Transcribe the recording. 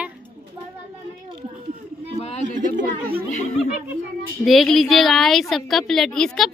देख लीजिए गाइस सबका प्लेट, इसका।